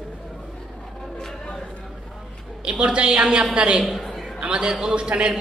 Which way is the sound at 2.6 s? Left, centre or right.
Right.